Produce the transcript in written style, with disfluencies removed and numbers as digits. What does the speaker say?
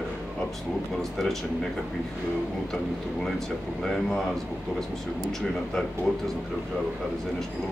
Apsolutno rasterećeni nekakvih unutarnjih turbulencija, problema, zbog toga smo se odlučili na taj potez, na kraju krajeva HDZ je nešto vrlo